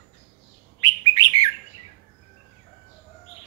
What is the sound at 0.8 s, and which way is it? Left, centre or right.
Bird, centre.